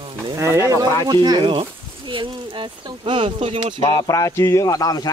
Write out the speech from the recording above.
អេ បើប្រើជីយើង រៀងស្ទុះ ស្ទុះជាងមុន បើប្រើជីយើងអត់ដល់មួយឆ្នាំ។